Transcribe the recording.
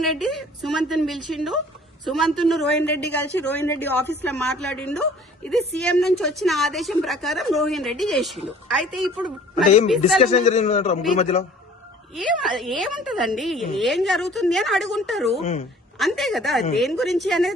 రెడ్డి సుమంత్ని పిలిచిండు, సుమంత్ను రోహిన్ రెడ్డి కలిసి రోహిన్ రెడ్డి ఆఫీస్ లో మాట్లాడిండు. ఇది సీఎం నుంచి వచ్చిన ఆదేశం ప్రకారం రోహిన్ రెడ్డి చేసిండు. అయితే ఇప్పుడు అంటే ఏం డిస్కషన్ జరిగిందంటారు ముగ్గురు మధ్యలో? ఏముంటదండి, ఏం జరుగుతుంది అని అడుగుంటారు అంతే కదా. దేని గురించి అనేది.